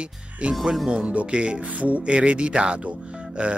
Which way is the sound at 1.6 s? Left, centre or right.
Right.